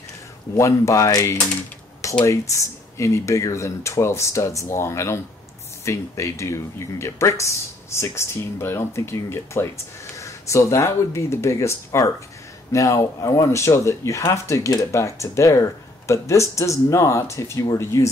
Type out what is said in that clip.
1 by plates any bigger than 12 studs long. I don't think they do. You can get bricks 16, but I don't think you can get plates. So that would be the biggest arc. Now, I want to show that you have to get it back to there, but this does not, if you were to use